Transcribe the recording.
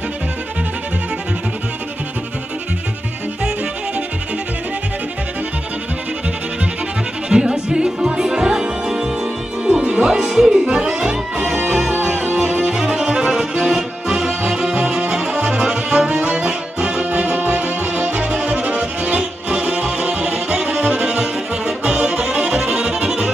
Și așa-i cu mine. Un, doi și...